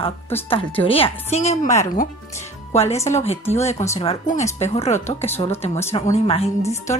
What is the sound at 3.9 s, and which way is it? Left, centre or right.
A woman's voice, left.